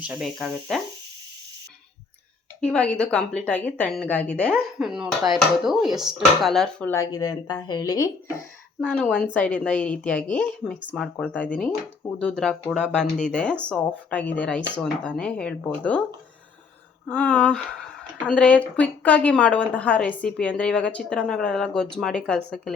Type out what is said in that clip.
ನಿಮಿಷ ಬೇಕಾಗುತ್ತೆ. ಇವಾಗ ಇದು ಕಂಪ್ಲೀಟಾಗಿ ತಣ್ಣಗಾಗಿದೆ. ನೋಡ್ತಾ ಇರ್ಬೋದು ಎಷ್ಟು ಕಲರ್ಫುಲ್ ಆಗಿದೆ ಅಂತ ಹೇಳಿ. ನಾನು ಒಂದು ಸೈಡಿಂದ ಈ ರೀತಿಯಾಗಿ ಮಿಕ್ಸ್ ಮಾಡ್ಕೊಳ್ತಾ ಇದ್ದೀನಿ. ಉದುದ್ರ ಕೂಡ ಬಂದಿದೆ, ಸಾಫ್ಟಾಗಿದೆ ರೈಸು ಅಂತಲೇ ಹೇಳ್ಬೋದು. ಅಂದರೆ ಕ್ವಿಕ್ಕಾಗಿ ಮಾಡುವಂತಹ ರೆಸಿಪಿ. ಅಂದರೆ ಇವಾಗ ಚಿತ್ರಾನ್ನಗಳೆಲ್ಲ ಗೊಜ್ಜು ಮಾಡಿ ಕಲಸೋಕ್ಕೆಲ್ಲ.